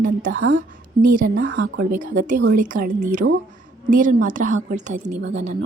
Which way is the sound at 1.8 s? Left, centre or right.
Right.